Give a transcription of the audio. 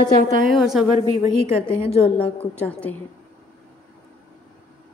चाहता है और सब्र भी वही करते हैं जो अल्लाह को चाहते हैं।